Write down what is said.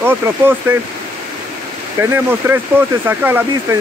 Otro poste. Tenemos tres postes acá a la vista.